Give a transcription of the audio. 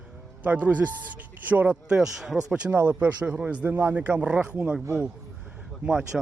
Так, друзі, вчора теж розпочинали першою грою з Динаміком. Рахунок був матча.